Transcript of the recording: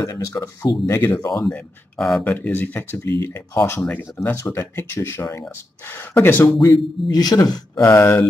Them has got a full negative on them, but is effectively a partial negative, and that's what that picture is showing us. Okay, so you should have